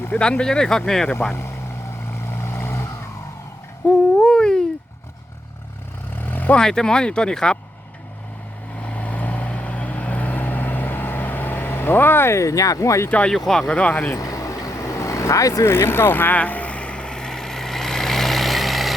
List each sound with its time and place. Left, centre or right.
0.2 s speech: centre
1.3 s speech: left
2.1 s vehicle: left
3.8 s hoot: centre
6.1 s vehicle: left
6.6 s speech: centre
8.8 s vehicle: left
13.1 s speech: left
13.3 s speech: centre
13.7 s speech: left
14.4 s vehicle: left; by 18.9 s centre